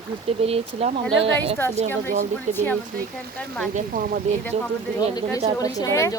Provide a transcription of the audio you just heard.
ঘুরতে বেরিয়েছিলাম আমরা। অ্যাকচুয়ালি আমরা জল দেখতে বেরিয়েছি। এই দেখো আমাদের চতুর্দিকে একদম চারপাশে।